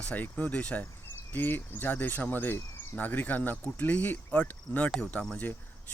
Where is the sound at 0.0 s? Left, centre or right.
Left.